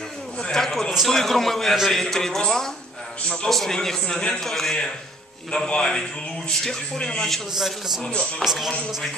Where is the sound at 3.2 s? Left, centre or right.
Left.